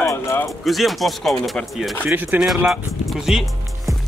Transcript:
Così è un po' scomodo partire. Si riesce a tenerla così.